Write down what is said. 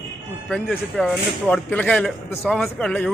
పనిచేసే అందరూ వాడు పిల్లకాయలు సోమశకాళ్ళు.